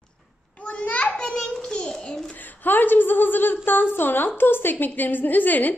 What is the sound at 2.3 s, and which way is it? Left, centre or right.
A woman's voice, left.